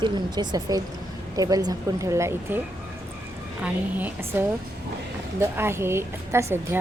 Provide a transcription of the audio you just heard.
म्हणजे सफेद टेबल झाकून ठेवला इथे आणि हे असं आतलं आहे आत्ता सध्या.